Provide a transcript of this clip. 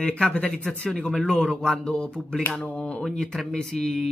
capitalizzazioni come loro quando pubblicano ogni 3 mesi.